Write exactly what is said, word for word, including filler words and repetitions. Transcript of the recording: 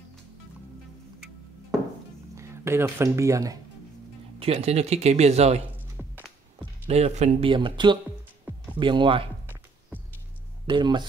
Đây là phần bìa này. Truyện sẽ được thiết kế bìa rời. Đây là phần bìa mặt trước, bìa ngoài. Đây là mặt.